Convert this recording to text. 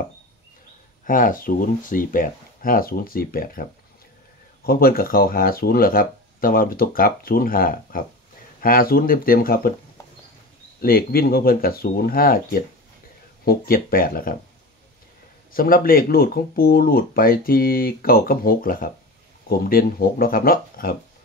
5048 5048 ครับ ของเพิ่นกับเขา50เหรอครับ แต่ว่าเป็นตัวกลับ 05 ครับ 50 เต็มๆครับเพิ่นเลขวินของเพิ่นกับ 057678แหละครับสำหรับเลขรูดของปูรูดไปที่9กับ6ล่ะครับกลมเด่น6เนาะครับเนาะครับ